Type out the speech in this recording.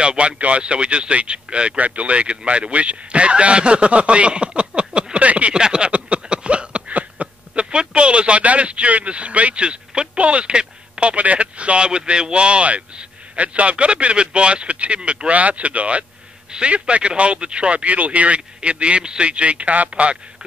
On one guy, so we just each grabbed a leg and made a wish. And the footballers, I noticed during the speeches, footballers kept popping outside with their wives. And so I've got a bit of advice for Tim McGrath tonight. See if they can hold the tribunal hearing in the MCG car park, because